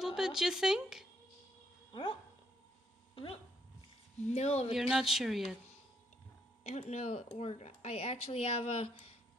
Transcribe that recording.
Little bit, you think? I don't know. You're not sure yet. I don't know. Or I actually have a.